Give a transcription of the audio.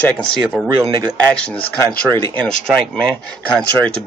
Check and see if a real nigga action is contrary to inner strength, man. Contrary to